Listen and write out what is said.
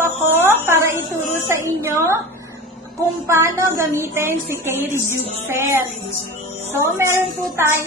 Ako para ituro sa inyo kung paano gamitin si K-Reducer. So, meron po tayo.